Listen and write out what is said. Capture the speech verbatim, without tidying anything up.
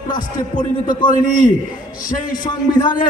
রাষ্ট্রে পরিণত করেনি। সেই সংবিধানের।